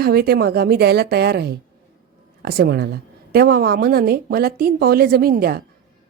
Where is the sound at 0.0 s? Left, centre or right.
Right.